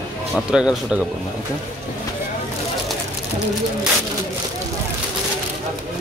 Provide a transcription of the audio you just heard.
মাত্র 1100 টাকা পড়বে। ওকে।